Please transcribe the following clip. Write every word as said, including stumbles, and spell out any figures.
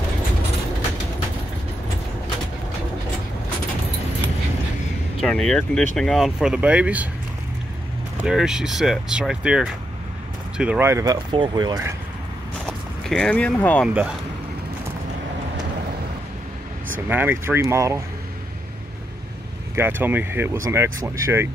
Turn the air conditioning on for the babies. There she sits right there to the right of that four-wheeler. Canyon Honda. It's a ninety-three model. The guy told me it was in excellent shape.